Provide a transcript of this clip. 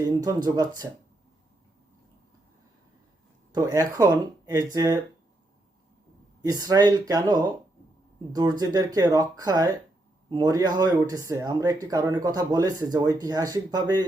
ইন্ধন যোগাচ্ছেন। তো এখন এই যে ইসরায়েল কেন দুর্জিদেরকে রক্ষায় মরিয়া হয়ে উঠেছে, আমরা একটি কারণের কথা বলেছি যে ঐতিহাসিকভাবে